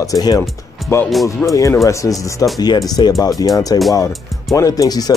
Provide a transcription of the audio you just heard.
To him. But what was really interesting is the stuff that he had to say about Deontay Wilder. One of the things he said